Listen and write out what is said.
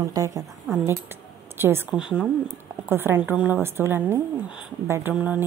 ఉంటాయి కదా, అన్నీ చేసుకుంటున్నాం. ఒక ఫ్రంట్ రూమ్లో వస్తువులన్నీ బెడ్రూమ్లోని.